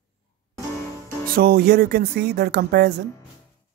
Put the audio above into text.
So here you can see the comparison.